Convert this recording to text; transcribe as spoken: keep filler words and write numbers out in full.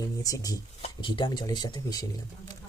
নিয়েছি ঘি। ঘিটা আমি জলের সাথে মিশিয়ে নিলাম।